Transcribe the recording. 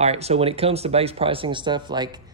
All right, so when it comes to base pricing and stuff, like